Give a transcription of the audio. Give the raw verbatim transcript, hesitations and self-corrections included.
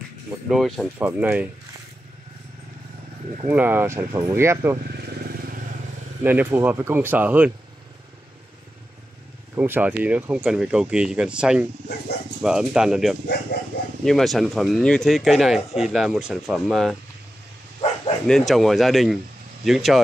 Một đôi sản phẩm này cũng là sản phẩm ghép thôi, nên nó phù hợp với công sở hơn. Công sở thì nó không cần phải cầu kỳ, chỉ cần xanh và ấm tàn là được. Nhưng mà sản phẩm như thế cây này thì là một sản phẩm mà nên trồng ở gia đình, giếng trời.